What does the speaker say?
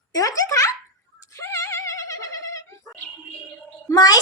এবার তুই খা। মাই।